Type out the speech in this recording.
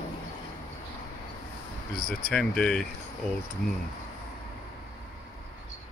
This is a 10-day old moon.